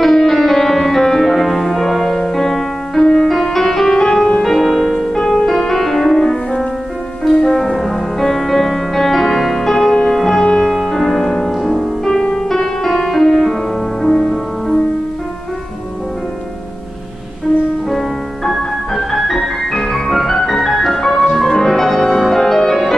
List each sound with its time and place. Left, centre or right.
0.0 s music: centre
12.1 s music: centre
17.8 s music: centre